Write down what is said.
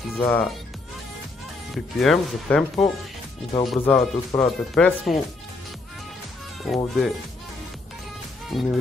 Za BPM, za tempo, da ubrzavate, usporavate pesmu. Ovde ne.